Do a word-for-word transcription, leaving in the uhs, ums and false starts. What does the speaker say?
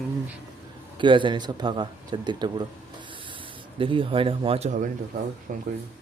কেউ আসেনি, সব ফাঁকা চারদিকটা পুরো। দেখি হয় না, মনে হচ্ছে হবে না তো, কাউকে ফোন করিনি।